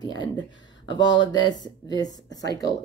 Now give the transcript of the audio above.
The end of all of this, this cycle